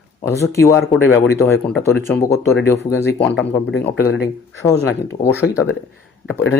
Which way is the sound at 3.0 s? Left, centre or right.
Left.